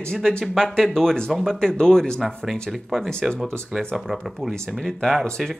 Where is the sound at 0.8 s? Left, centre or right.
Centre.